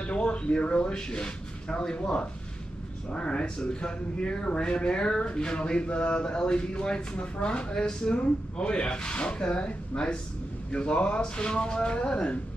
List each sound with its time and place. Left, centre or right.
0.0 s speech: left